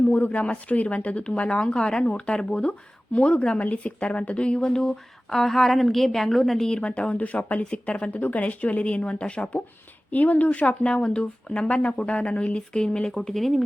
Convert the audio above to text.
3 gram ಅಷ್ಟು ಇರುವಂಥದ್ದು. ತುಂಬ ಲಾಂಗ್ ಹಾರ ನೋಡ್ತಾ ಇರ್ಬೋದು. 3 ಗ್ರಾಮಲ್ಲಿ ಸಿಗ್ತಾ ಇರುವಂಥದ್ದು. ಈ ಒಂದು ಹಾರ ನಮಗೆ ಬ್ಯಾಂಗ್ಳೂರ್ನಲ್ಲಿ ಇರುವಂಥ ಒಂದು ಶಾಪಲ್ಲಿ ಸಿಗ್ತಾ ಇರುವಂಥದ್ದು, ಗಣೇಶ್ ಜ್ಯುವೆಲರಿ ಎನ್ನುವಂಥ ಶಾಪು. ಈ ಒಂದು ಶಾಪ್ನ ಒಂದು ನಂಬರ್ನ ಕೂಡ ನಾನು ಇಲ್ಲಿ ಸ್ಕ್ರೀನ್ ಮೇಲೆ ಕೊಟ್ಟಿದ್ದೀನಿ ನಿಮಗೆ.